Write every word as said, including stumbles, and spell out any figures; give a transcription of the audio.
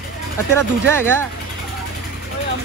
तेरा दूजा हैगा।